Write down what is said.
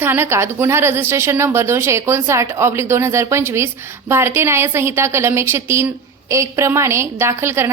स्थानकात गुन्हा registration number 259/2025 भारतीय न्यायसंहिता कलम 103(1) प्रमाणे दाखल करण्यात.